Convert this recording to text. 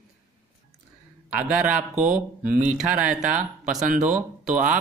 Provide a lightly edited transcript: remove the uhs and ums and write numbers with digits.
अगर आपको मीठा रायता पसंद हो तो आप।